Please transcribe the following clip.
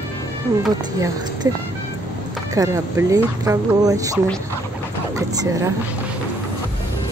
Вот яхты, корабли прогулочные, катера.